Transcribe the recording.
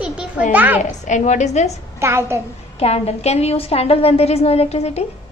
For that. Yes. And what is this? Candle. Candle. Can we use candle when there is no electricity?